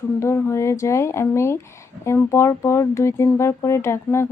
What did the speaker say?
সুন্দর হয়ে যায়। আমি পর পর 2-3 বার করে ঢাকনা।